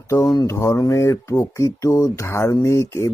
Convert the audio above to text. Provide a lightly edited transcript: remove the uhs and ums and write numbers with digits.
সনাতন ধর্মের প্রকৃত ধার্মিক।